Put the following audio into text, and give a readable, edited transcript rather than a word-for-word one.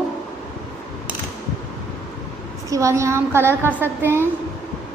इसके बाद यहाँ हम कलर कर सकते हैं।